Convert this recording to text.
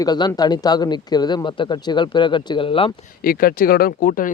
தான் தனித்தாக நிற்கிறது. மற்ற கட்சிகள், பிற கட்சிகள் எல்லாம் இக்கட்சிகளுடன் கூட்டணி.